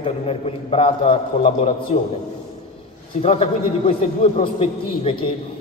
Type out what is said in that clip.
Ad una equilibrata collaborazione. Si tratta quindi di queste due prospettive che